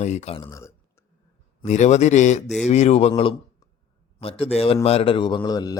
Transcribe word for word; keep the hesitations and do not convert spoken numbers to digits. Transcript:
ഈ കാണുന്നത്. നിരവധി ദേവീരൂപങ്ങളും മറ്റ് ദേവന്മാരുടെ രൂപങ്ങളുമെല്ലാം.